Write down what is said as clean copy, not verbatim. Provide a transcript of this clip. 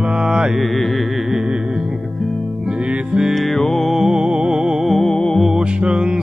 Lying 'neath the ocean's.